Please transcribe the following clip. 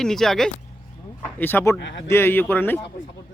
নিচে আগে এই সাপোর্ট দিয়ে ইয়ে করে নেই।